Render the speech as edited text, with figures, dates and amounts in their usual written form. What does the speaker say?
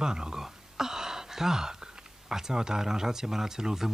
Go. Tak, a cała ta aranżacja ma na celu